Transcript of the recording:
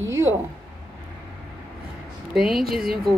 Ó, bem desenvolvido.